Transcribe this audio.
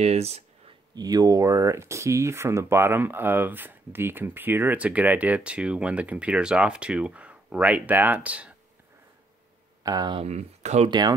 Is your key from the bottom of the computer. It's a good idea to, when the computer is off, to write that code down.